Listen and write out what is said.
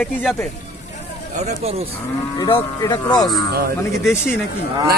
কি জাতের? ওটা ক্রস। এটা ক্রস মানে কি দেশি নাকি? না।